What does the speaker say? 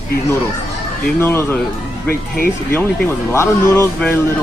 These noodles. These noodles are great taste. The only thing was a lot of noodles, very little.